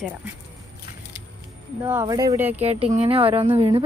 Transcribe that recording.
തരാം. ഇതോ അവിടെ ഇവിടെയൊക്കെ ആയിട്ട് ഇങ്ങനെ ഓരോന്ന് വീണു.